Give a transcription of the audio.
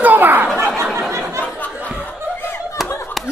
お前。